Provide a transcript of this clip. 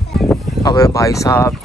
अबे भाई साहब।